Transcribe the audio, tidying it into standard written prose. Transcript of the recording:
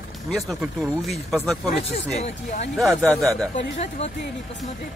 Местную культуру увидеть, познакомиться с ней. Ее, а не Да. Полежать в отеле, посмотреть.